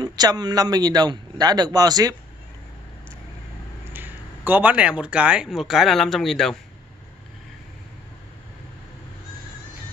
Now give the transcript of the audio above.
450.000 đồng đã được bao ship. Có bán lẻ một cái là 500.000 đồng.